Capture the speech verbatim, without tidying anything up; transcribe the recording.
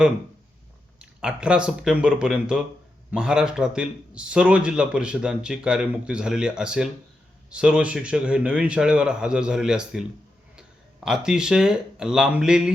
अठरा सप्टेंबरपर्यंत महाराष्ट्रातील सर्व जिल्हा परिषदांची कार्यमुक्ती झालेली असेल, सर्व शिक्षक हे नवीन शाळेवर हजर झालेले असतील. अतिशय लांबलेली.